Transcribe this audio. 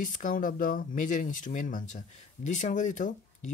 Least count of the measuring instrument भन्छ। List count कति थियो?